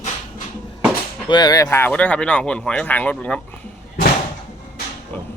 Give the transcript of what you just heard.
เพื่อได้ผ่าผมด้วยครับพี่น้องหุ่นหอยหางรถครับ